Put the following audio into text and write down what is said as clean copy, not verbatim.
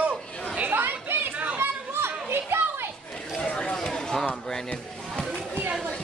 Try and finish no matter what. Keep going. Come on, Brandon.